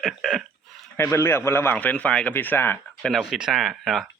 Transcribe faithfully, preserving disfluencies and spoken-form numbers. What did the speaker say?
ให้เพื่อนเลือกว่าระหว่างเฟรนช์ฟรายกับพิซซ่าเป็นเอาพิซซ่าเนาะ